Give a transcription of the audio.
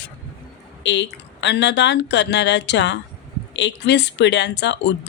1. अन्नदान करणाऱ्याच्या 21 पिढ्यांचा उद्धार.